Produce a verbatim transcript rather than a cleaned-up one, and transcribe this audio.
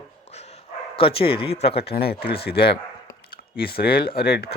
ಕಚೇರಿ ಪ್ರಕಟಣೆ ತಿಳಿಸಿದೆ. Israel red.